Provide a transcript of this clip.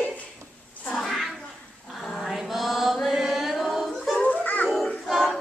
Tock. I'm a little cuckoo clock.